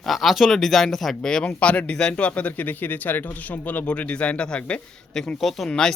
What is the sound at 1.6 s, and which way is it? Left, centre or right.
Speech, left.